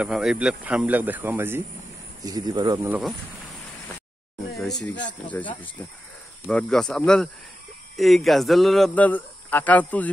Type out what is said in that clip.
এইবিলাক ফাৰ্মবিলাক দেখুৱাম আজি যিখিনি পাৰোঁ আপোনালোকক। জয় শ্ৰীকৃষ্ণ, জয় শ্ৰীকৃষ্ণ। বট গছ, আপোনাৰ এই গাছডালৰ আপোনাৰ আকাৰটো।